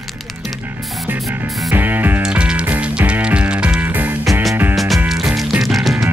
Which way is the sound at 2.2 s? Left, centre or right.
Centre.